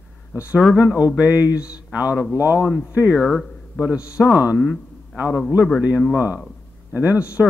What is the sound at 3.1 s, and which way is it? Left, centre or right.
Speech, centre.